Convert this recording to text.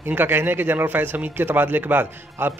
इनका कहना है कि जनरल फैज़ हमीद के तबादले के बाद अब।